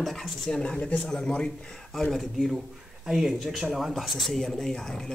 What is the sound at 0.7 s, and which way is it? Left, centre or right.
Speech, left.